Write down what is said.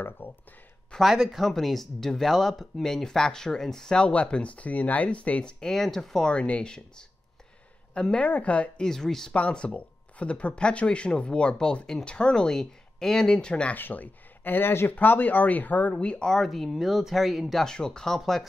Article. Private companies develop, manufacture, and sell weapons to the United States and to foreign nations. America is responsible for the perpetuation of war both internally and internationally. And as you've probably already heard, we are the military-industrial complex.